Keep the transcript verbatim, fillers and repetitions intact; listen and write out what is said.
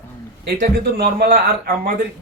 এটা কিন্তু নর্মাল আর আমাদের।